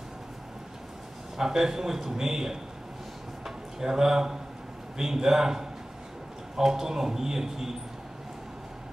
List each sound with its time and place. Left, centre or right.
1.4 s a man's voice: centre
3.4 s a sound: centre
4.9 s a man's voice: centre